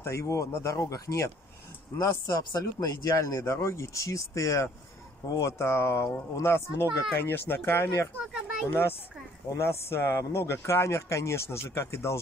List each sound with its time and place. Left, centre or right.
0.0 s speech: left
8.3 s children playing: centre
8.6 s speech: left